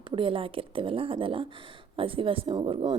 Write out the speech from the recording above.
ಪುಡಿ ಎಲ್ಲ ಹಾಕಿರ್ತೀವಲ್ಲ, ಅದೆಲ್ಲ ಹಸಿ ವಾಸನೆ ಹೋಗೋವರೆಗೂ.